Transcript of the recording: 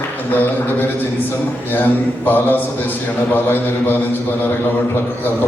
എന്റെ പേര് ജിൻസൺ. ഞാൻ പാലാ സ്വദേശിയാണ്. പാലായിൽ നിന്ന് ഒരു 15-16 കിലോമീറ്റർ.